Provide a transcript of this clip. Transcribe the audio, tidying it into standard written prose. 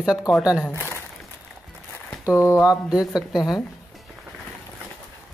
Cotton है। तो आप देख सकते हैं।